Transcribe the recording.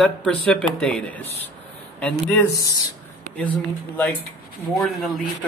That precipitate is. And this is like more than a liter.